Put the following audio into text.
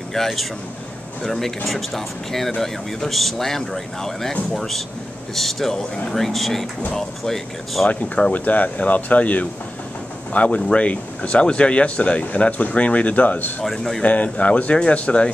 Guys that are making trips down from Canada, you know, I mean, they're slammed right now, and that course is still in great shape with all the play it gets. Well, I concur with that, and I'll tell you, I would rate, because I was there yesterday, and that's what Greenreader does. Oh, I didn't know you were there. And I was there yesterday.